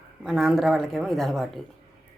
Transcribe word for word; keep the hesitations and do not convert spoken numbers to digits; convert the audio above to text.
మన ఆంధ్ర వాళ్ళకేమో ఇది అలవాటు.